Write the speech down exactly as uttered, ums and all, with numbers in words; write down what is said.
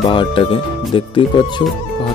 পাহাড়টাকে দেখতেই পাচ্ছ।